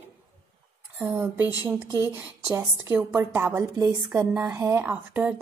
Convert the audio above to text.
Patient के chest के ऊपर टॉवल प्लेस करना है। आफ्टर।